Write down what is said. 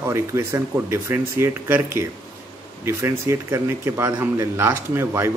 और इक्वेशन को डिफ्रेंशिएट करके, डिफ्रेंशिएट करने के बाद हमने लास्ट में y1।